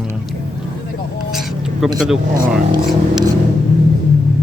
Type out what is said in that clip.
ต้มกระดูกอ่อน